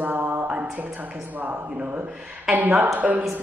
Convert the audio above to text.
Well, on TikTok as well, you know, and not only.